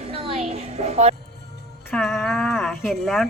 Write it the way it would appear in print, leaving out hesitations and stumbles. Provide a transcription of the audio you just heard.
หน่อย ค่ะ เห็นแล้ว